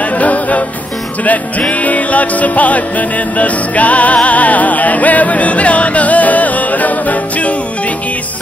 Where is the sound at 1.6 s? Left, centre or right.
Left.